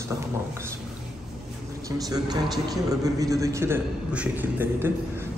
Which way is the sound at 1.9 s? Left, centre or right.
Centre.